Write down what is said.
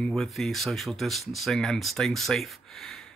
With the social distancing and staying safe.